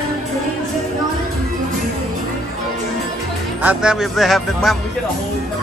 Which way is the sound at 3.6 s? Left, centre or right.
Centre.